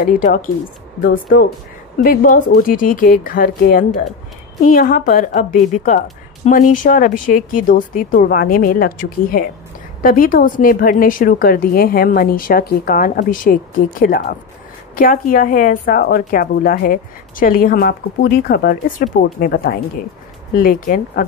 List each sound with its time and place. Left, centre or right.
0.0 s a woman's voice: left